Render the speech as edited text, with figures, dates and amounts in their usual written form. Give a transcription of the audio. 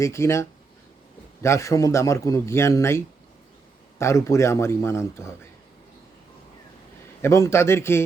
দেখি না, যার সম্বন্ধে আমার কোনো জ্ঞান নাই, তার উপরে আমার ঈমান আনতে হবে এবং তাদেরকে।